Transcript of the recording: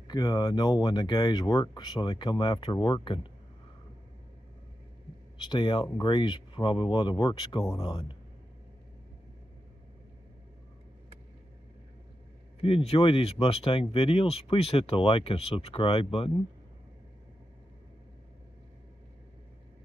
Know when the guys work, so they come after work and stay out and graze probably while the work's going on. If you enjoy these Mustang videos, please hit the like and subscribe button.